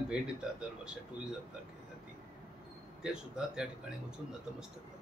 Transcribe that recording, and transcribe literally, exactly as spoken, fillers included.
भेट दिता दर वर्सा, ट्युरिस्ट जाता कितें जाता, ते सुद्दां त्या ठिकाणी वचून नतमस्तक जाता.